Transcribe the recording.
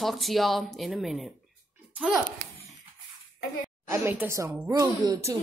Talk to y'all in a minute. Hold up. I make that sound real good too.